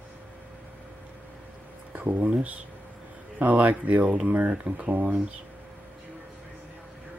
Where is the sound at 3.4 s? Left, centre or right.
Right.